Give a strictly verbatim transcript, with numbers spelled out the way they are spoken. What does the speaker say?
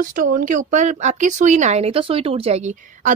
Stone के ऊपर आपकी सुई ना आए, नहीं तो सुई टूट जाएगी।